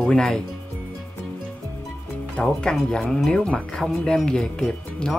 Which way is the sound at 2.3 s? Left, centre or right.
Centre.